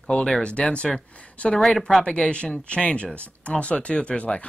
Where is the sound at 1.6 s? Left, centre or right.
Centre.